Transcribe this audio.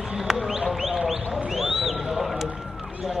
Winner of our contest that we held with